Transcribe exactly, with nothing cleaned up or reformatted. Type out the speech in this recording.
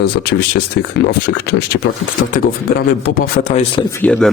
Jest oczywiście z tych nowszych części plakat, dlatego wybieramy Boba Fetta i Slave jeden.